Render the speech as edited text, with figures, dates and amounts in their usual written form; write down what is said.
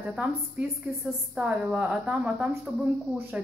А там списки составила, а там, чтобы им кушать.